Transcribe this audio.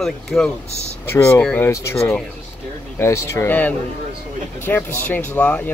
Of the goats. True, that is true. That is true. And camp has changed a lot.